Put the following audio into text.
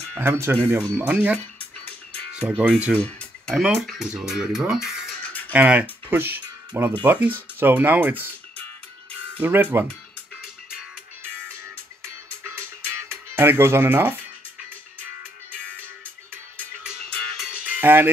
I haven't turned any of them on yet. So I go into iMode, which I already were, and I push one of the buttons. So now it's the red one. And it goes on and off. And